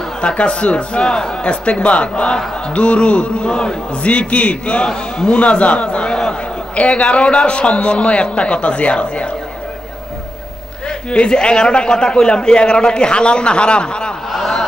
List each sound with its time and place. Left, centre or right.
0.2 s a man's voice: left
1.4 s a man's voice: left
4.0 s a man's voice: left
11.1 s a man's voice: left
11.3 s a man's voice: left
14.3 s a sound: centre